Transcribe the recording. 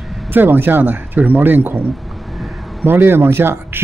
再往下呢，就是锚链孔，锚链往下。